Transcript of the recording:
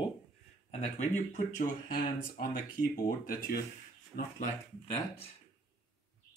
And that when you put your hands on the keyboard, that you're not like that.